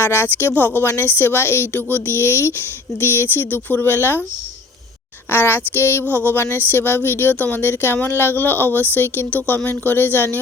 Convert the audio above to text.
আর আজকে ভগবানের সেবা এইটুকু দিয়েই দিয়েছি দুপুরবেলা। আর আজকে এই ভগবানের সেবা ভিডিও তোমাদের কেমন লাগলো অবশ্যই কিন্তু কমেন্ট করে জানিও।